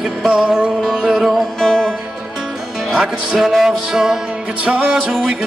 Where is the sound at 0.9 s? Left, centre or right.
Centre.